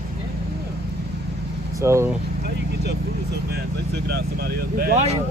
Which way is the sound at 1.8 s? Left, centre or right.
Centre.